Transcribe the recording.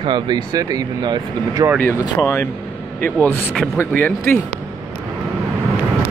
RV set, even though for the majority of the time it was completely empty.